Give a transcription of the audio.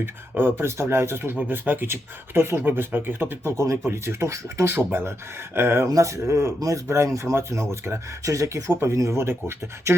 Представляються Службою безпеки, чи хто Служба безпеки, хто підполковник поліції, хто що беле. У нас ми збираємо інформацію на Оскара, через які ФОПи він виводить кошти. Через